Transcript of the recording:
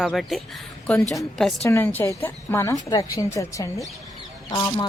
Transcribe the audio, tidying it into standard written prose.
కాబట్టి కొంచెం పెస్ట్ నుంచి అయితే మనం రక్షించవచ్చండి. మా.